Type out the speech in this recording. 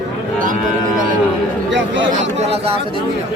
দাম করে নিবা লাগবে। যা আছে দেখি।